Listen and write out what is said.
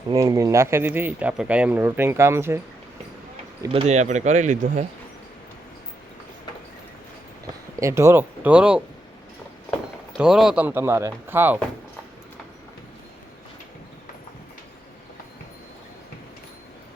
નીણ બીણ નાખી દીધી. આપણે કાયમનું રૂટીન કામ છે, એ બધું આપણે કરી લીધું છે. એ ઢોરો ઢોરો ઢોરો, તમે તમારે ખાઓ.